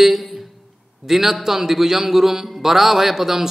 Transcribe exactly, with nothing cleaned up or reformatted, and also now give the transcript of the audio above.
Dinattam Dibujam Gurum Varabhaya Padam.